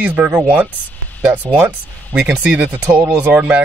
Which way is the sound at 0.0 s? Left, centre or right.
Right.